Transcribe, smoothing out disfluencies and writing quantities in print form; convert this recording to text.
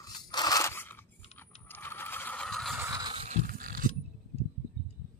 (no speech)